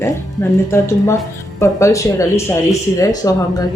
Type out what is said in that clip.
ನನ್ನ ಹತ್ರ ತುಂಬ ಪರ್ಪಲ್ ಶೇಡಲ್ಲಿ ಸ್ಯಾರೀಸ್ ಇದೆ. ಸೊ ಹಾಗಾಗಿ.